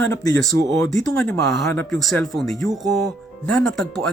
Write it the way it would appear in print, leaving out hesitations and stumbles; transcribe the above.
Hanap ni Yasuo, dito nga niya mahahanap yung cellphone ni Yuko na natagpuan.